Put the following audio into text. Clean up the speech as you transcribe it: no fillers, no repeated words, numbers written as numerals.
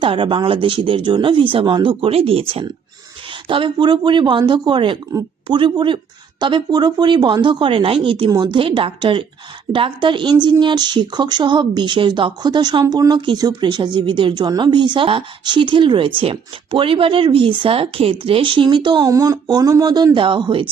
তারা বাংলাদেশিদের জন্য ভিসা বন্ধ করে দিয়েছেন। তবে পুরোপুরি বন্ধ করে নাই। ইতিমধ্যে ডাক্তার, ইঞ্জিনিয়ার, শিক্ষক সহ বিশেষ দক্ষতা সম্পন্ন কিছু পেশাজীবীদের জন্য ভিসা শিথিল রয়েছে। পরিবারের ভিসা ক্ষেত্রে সীমিত অনুমোদন দেওয়া হয়েছে।